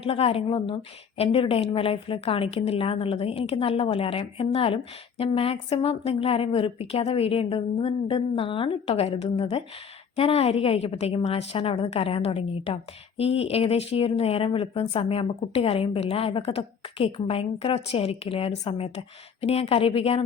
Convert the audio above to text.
കാര്യങ്ങളൊന്നും എന്റെ ഒരു day in my ലൈഫിൽ കാണിക്കുന്നില്ല എന്നുള്ളത് എനിക്ക് നല്ലപോലെ അറിയാം. എന്നാലും ഞാൻ മാക്സിമം നിങ്ങളാരെയും വെറുപ്പിക്കാതെ വീഡിയോ ഉണ്ടെന്നാണ് കേട്ടോ കരുതുന്നത്. ഞാൻ ആ അരി കഴിക്കുമ്പോഴത്തേക്കും ആശാൻ അവിടെ നിന്ന് കരയാൻ തുടങ്ങി കേട്ടോ. ഈ ഏകദേശം ഈ ഒരു നേരം വെളുപ്പം സമയമാകുമ്പോൾ കുട്ടി കരയുമ്പോൾ അയൽപക്കത്തൊക്കെ കേൾക്കും, ഭയങ്കര ഒച്ചയായിരിക്കില്ലേ ആ ഒരു സമയത്ത്. പിന്നെ ഞാൻ കരയിപ്പിക്കാനൊന്നും.